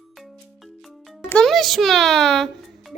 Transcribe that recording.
Patlamış mı?